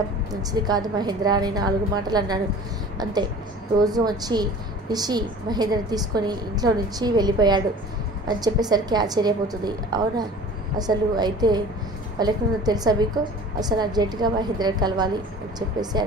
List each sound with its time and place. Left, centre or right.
0.3 s a woman's voice: centre